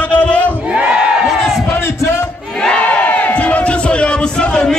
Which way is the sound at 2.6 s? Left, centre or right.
Left.